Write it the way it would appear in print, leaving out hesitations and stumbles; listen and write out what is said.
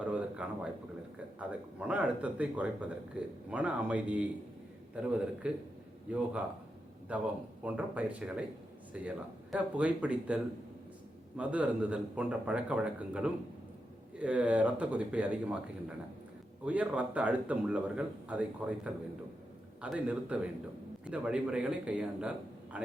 வருவதற்கான வாய்ப்புகள் இருக்குது. அதை மன அழுத்தத்தை குறைப்பதற்கு, மன அமைதியை தருவதற்கு யோகா, தவம் போன்ற பயிற்சிகளை செய்யலாம். புகைப்பிடித்தல், மது அருந்துதல் போன்ற பழக்க வழக்கங்களும் இரத்த கொதிப்பை அதிகமாக்குகின்றன. உயர் இரத்த அழுத்தம் உள்ளவர்கள் அதை குறைத்தல் வேண்டும், அதை நிறுத்த வேண்டும். இந்த வழிமுறைகளை கையாண்டால்.